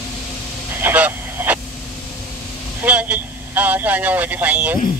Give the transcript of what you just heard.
No, just so I know where to find you.